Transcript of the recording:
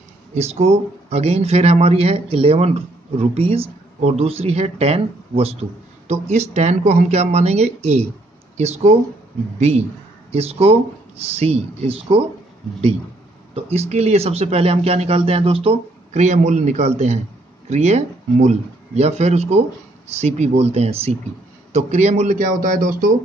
इसको अगेन फिर हमारी है 11 रुपीज़ और दूसरी है 10 वस्तु। तो इस 10 को हम क्या मानेंगे? ए, इसको बी, इसको सी, इसको डी। तो इसके लिए सबसे पहले हम क्या निकालते हैं दोस्तों? क्रय मूल्य निकालते हैं, क्रय मूल्य या फिर उसको सीपी बोलते हैं, सीपी। तो क्रय मूल्य क्या होता है दोस्तों?